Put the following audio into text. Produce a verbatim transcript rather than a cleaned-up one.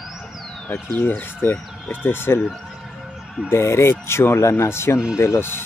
Aquí este, este es el derecho, la nación de los.